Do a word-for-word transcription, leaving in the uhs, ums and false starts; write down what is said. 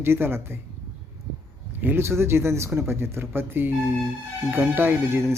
జీతాలు వస్తాయి. వీళ్ళు సుధా జీతం తీసుకునే పని చేస్తారు. ప్రతి గంట వీళ్ళు జీతం.